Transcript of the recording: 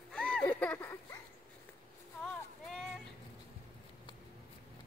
Hot, man.